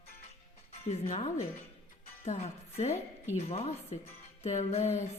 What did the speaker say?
Пізнали? Так, це Івасик Телесик.